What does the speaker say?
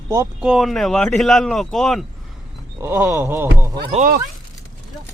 Popcorn ને વાડીલાલ નો કોન. ઓહો હો હો હો.